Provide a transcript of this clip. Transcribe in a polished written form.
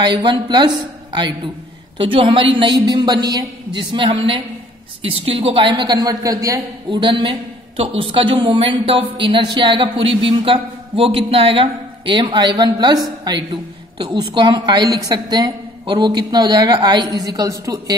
I1 plus I2। तो जो हमारी नई बीम बनी है जिसमें हमने स्टील को काय में कन्वर्ट कर दिया है, वुडन में, तो उसका जो moment of inertia आएगा पूरी बीम का वो कितना आएगा, M I1 plus I2। तो उसको हम आई लिख सकते हैं और वो कितना हो जाएगा, I is equals to